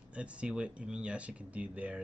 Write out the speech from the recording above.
Let's see what Inuyasha can do there.